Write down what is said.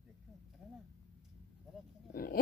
Tara na. Tara, tara.